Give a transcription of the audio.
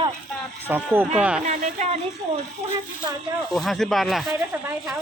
สองคู่ก็ ขนาดเลยเจ้า อันนี้คู่ 50 บาทเจ้า คู่ 50 บาทล่ะ ใส่ได้สบายเท้า